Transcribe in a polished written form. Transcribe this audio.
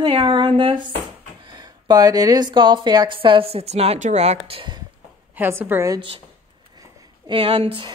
They are on this, but it is golf access. It's not direct. Has a bridge. And